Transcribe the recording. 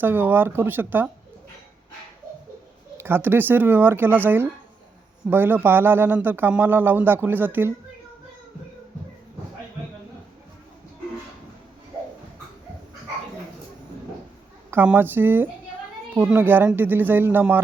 व्यवहार करू शकता. खात्रीशीर व्यवहार केला जाईल. बैल पाहायला आल्यानंतर कामाला लावून दाखवले जातील. कामाची पूर्ण गॅरंटी दिली जाईल, न मार.